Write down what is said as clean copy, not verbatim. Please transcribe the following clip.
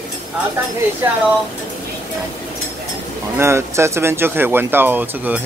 好，蛋可以下喽。好，那在这边就可以闻到这个。